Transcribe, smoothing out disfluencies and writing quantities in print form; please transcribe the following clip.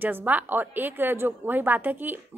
जज्बा और एक जो वही बात है कि।